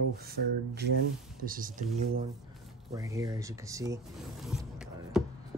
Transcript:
Third gen. This is the new one right here, as you can see. Got a